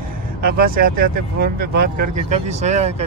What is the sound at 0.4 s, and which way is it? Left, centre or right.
Speech, centre.